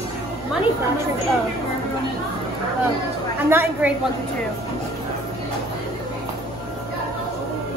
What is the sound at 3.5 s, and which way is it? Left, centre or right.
Speech, centre.